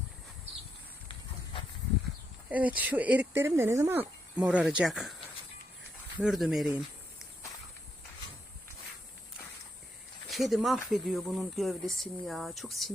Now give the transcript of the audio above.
Evet, şu eriklerim de ne zaman moraracak? Mürdüm eriğim. Kedi mahvediyor bunun gövdesini ya. Çok sinir.